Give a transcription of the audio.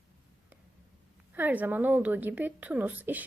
Her zaman olduğu gibi Tunus.